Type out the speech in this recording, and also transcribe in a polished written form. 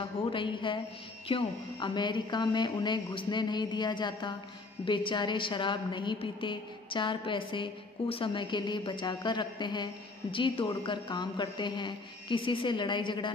हो रही है। क्यों? अमेरिका में उन्हें घुसने नहीं दिया जाता। बेचारे शराब नहीं पीते, चार पैसे कुछ समय के लिए बचा कर रखते हैं, जी तोड़कर काम करते हैं, किसी से लड़ाई झगड़ा।